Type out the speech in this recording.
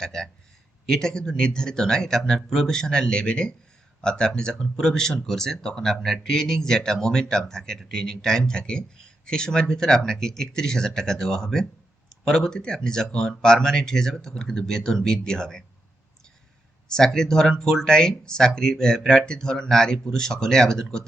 টাকা। এটা কিন্তু নির্ধারিত নয়, এটা আপনার প্রফেশনাল লেভেলে, অর্থাৎ আপনি যখন প্রবেশন করছেন তখন আপনার ট্রেনিং যে একটা মোমেন্টাম থাকে, একটা ট্রেনিং টাইম থাকে, সেই সময়ের ভিতরে আপনাকে 31,000 টাকা দেওয়া হবে। পরবর্তীতে আপনি যখন পার্মানেন্ট হয়ে যাবেন তখন কিন্তু বেতন বৃদ্ধি হবে। চাকরির ধরন ফুল টাইম, চাকরির প্রার্থীর ধরন নারী পুরুষ সকলে আবেদন করতে।